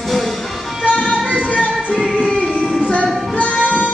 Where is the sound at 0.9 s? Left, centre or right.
Left.